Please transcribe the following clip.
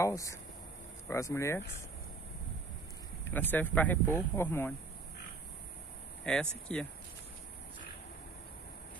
Para as mulheres, ela serve para repor hormônio. É essa aqui, ó.